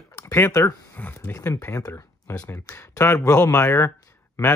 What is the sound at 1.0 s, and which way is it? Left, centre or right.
Speech, left.